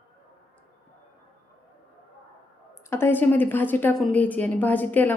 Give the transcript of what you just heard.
आता ह्याच्यामध्ये भाजी टाकून घ्यायची आणि भाजी तेला.